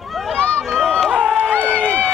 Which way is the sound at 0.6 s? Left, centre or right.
Centre.